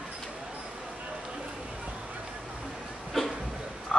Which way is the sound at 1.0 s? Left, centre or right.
Right.